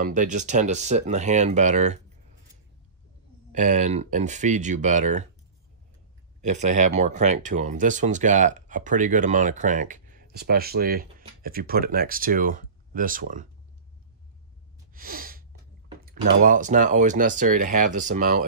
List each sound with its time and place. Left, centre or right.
0.0 s speech: right
3.5 s speech: centre
6.4 s speech: centre
15.0 s snort: right
16.0 s speech: right